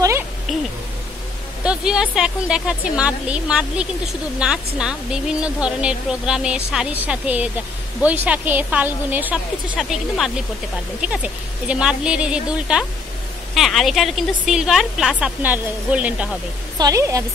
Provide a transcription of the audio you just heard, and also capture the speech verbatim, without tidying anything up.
করে। তো ভিউয়ার্স, এখন দেখাচ্ছি মাদলি। মাদলি কিন্তু শুধু নাচ না, বিভিন্ন ধরনের প্রোগ্রামে শাড়ির সাথে, বৈশাখে, ফাল্গুনে সবকিছুর সাথে কিন্তু মাদলি পরতে পারবেন, ঠিক আছে? এই যে মাদলির এই যে দুলটা, হ্যাঁ, আর এটার কিন্তু সিলভার প্লাস আপনার গোল্ডেনটা হবে, সরি।